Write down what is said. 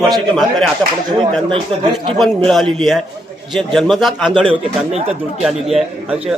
वर्षाचे म्हातारे आता पडत होते, त्यांना इथं दृष्टी पण मिळालेली आहे. जे जन्मजात आंधळे होते त्यांना इथं दृष्टी आलेली आहे. असे.